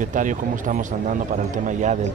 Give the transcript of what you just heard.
Secretario, ¿cómo estamos andando para el tema ya del